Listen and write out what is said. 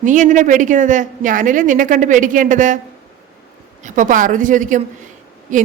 നീ എന്തിനാ പേടിക്കുന്നത്? ഞാനല്ലേ നിന്നെ കണ്ട് പേടിക്കേണ്ടത്? അപ്പോൾ പാർവതി ചോദിക്കും,